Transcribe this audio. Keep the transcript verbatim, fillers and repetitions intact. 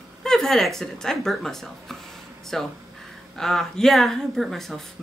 I've had accidents. I've burnt myself. So, uh, yeah, I burnt myself.